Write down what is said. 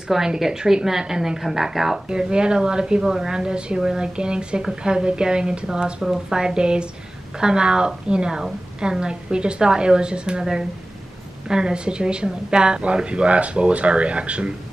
Going to get treatment and then come back out. We had a lot of people around us who were like getting sick with COVID, going into the hospital 5 days, come out, you know, and like we just thought it was just another, I don't know, situation like that. A lot of people asked what was our reaction.